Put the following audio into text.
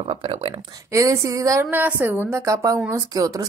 Pero bueno, le decidí dar una segunda capa a unos que otros.